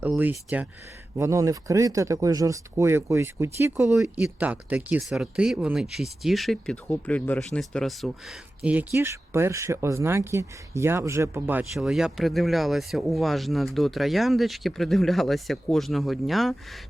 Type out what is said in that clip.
Листя. Воно не вкрите такою жорсткою якоюсь кутікулою. І так, такі сорти, вони частіше підхоплюють борошнисту росу. І які ж перші ознаки я вже побачила? Я придивлялася уважно до трояндочки, придивлялася кожного дня.